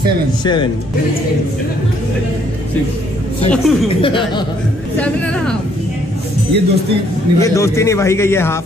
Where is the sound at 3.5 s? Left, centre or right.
Centre.